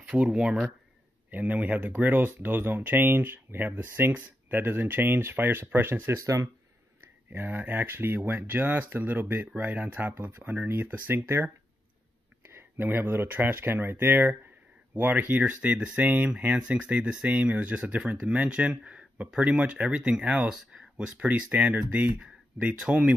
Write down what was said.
Food warmer. And then we have the griddles, those don't change. We have the sinks, that doesn't change. Fire suppression system. Actually, it went just a little bit right on top of underneath the sink there. Then we have a little trash can right there. Water heater stayed the same. Hand sink stayed the same. It was just a different dimension. But pretty much everything else was pretty standard. They told me